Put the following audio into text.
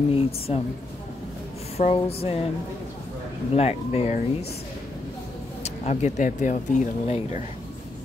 Need some frozen blackberries. I'll get that Velveeta later.